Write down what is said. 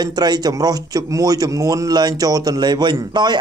ត្រីចម្រុះមួយចំនួនលែងចូលទន្លេវិញដោយ។